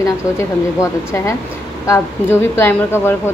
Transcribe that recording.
बिना सोचे समझे बहुत अच्छा है। आप जो भी प्राइमर का वर्क हो।